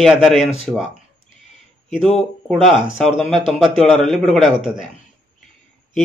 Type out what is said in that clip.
ಅದರೇನು ಶಿವ, ಇದು ಕೂಡ 1997ರಲ್ಲಿ ಬಿಡುಗಡೆ ಆಗುತ್ತದೆ. ಈ